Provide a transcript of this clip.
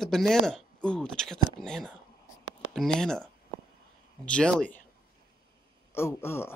The banana. Ooh, check out that banana. Banana. Jelly. Oh.